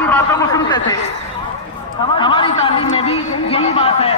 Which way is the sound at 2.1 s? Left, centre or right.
Centre.